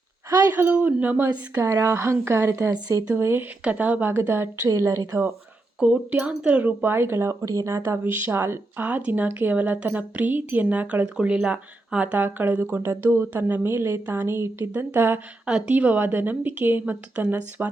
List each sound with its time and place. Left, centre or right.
0.3 s speech: right
0.5 s speech: right
1.6 s speech: right
3.6 s speech: centre
4.8 s speech: right
5.8 s speech: centre; by 7.3 s right
7.4 s speech: right
8.9 s speech: centre
15.4 s speech: centre
15.7 s speech: right